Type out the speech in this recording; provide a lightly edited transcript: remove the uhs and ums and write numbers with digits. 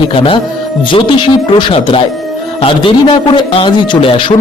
ঠিকানা জ্যোতিষী প্রসাদ রায়। আর দেরি না করে আজই চলে আসুন।